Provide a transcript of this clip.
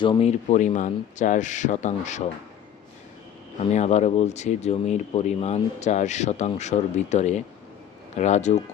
জমির পরিমাণ 4 শতাংশ। আমি আবারও বলছি, জমির পরিমাণ 4 শতাংশর ভিতরে রাজউক।